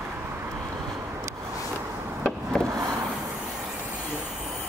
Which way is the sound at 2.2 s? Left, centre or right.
Centre.